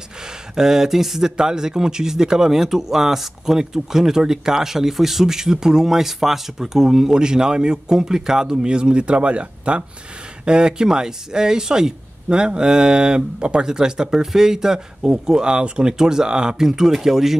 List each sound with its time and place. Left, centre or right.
0.6 s a man's voice: centre
15.9 s a man's voice: centre